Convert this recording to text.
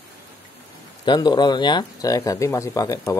Dan untuk rollernya saya ganti masih pakai bawah.